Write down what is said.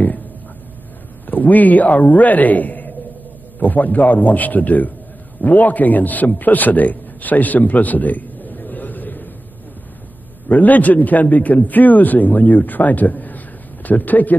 We are ready for what God wants to do. Walking in simplicity. Say simplicity. Religion can be confusing when you try to take it.